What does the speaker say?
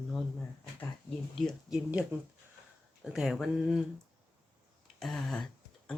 นอนมาอากาศเย็นเยือกเย็นเยือก ตั้งแต่วัน อัง